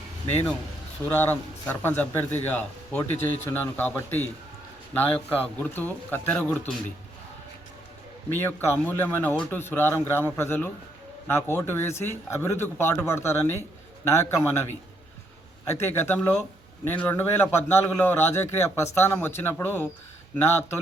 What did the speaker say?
నేను సూరారం సర్పంచ్ అభ్యర్థిగా పోటీ చేయుచున్నాను కాబట్టి నా యొక్క గుర్తు కత్తెర గుర్తుంది. మీ యొక్క అమూల్యమైన ఓటు సూరారం గ్రామ ప్రజలు నాకు ఓటు వేసి అభివృద్ధికి పాటుపడతారని నా యొక్క మనవి. అయితే గతంలో నేను 2014లో రాజకీయ ప్రస్థానం వచ్చినప్పుడు నా తొలి